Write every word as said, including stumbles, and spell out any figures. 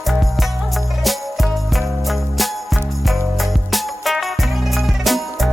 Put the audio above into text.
(no speech)